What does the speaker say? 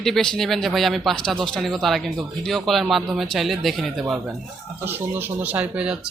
বেশি নেবেন যে ভাই আমি 5টা 10টা নিব, তারা কিন্তু ভিডিও কলের মাধ্যমে চাইলে দেখে নিতে পারবেন। এত সুন্দর সুন্দর শাড়ি পেয়ে যাচ্ছে।